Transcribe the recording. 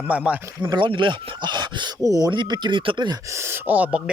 ไม่ มันร้อนอยู่เลยอะ โอ้โห นี่ไปกินเถอะเนี่ย อ๋อ บักแด